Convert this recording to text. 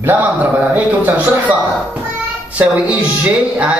بلا ما نضرب، أنا غير كنت نشرح فقط. تساوي IG.